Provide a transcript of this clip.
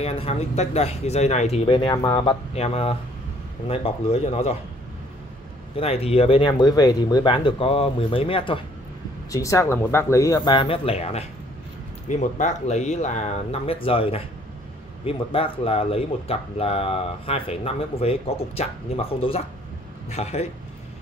Hamlik Tech đây, cái dây này thì bên em bắt em hôm nay bọc lưới cho nó rồi. Cái này thì bên em mới về thì mới bán được có mười mấy mét thôi. Chính xác là một bác lấy 3 mét lẻ này, vì một bác lấy là 5 mét rời này, vì một bác là lấy một cặp là 2,5 mét vế có cục chặn nhưng mà không đấu rắc. Đấy.